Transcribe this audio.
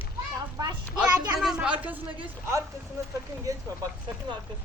Ya başlayacağım Arkasına geçme, ama. arkasına geçme, arkasına sakın geçme. Bak sakın arkasına.